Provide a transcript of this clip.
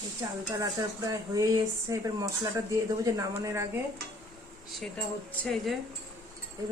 চালতার আচার প্রায় হয়েই এসছে। এবার মশলাটা দিয়ে দেবো যে নামানোর আগে, সেটা হচ্ছে এই যে।